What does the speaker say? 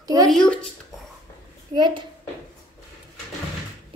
Тэгээд юу ч. Тэгээд.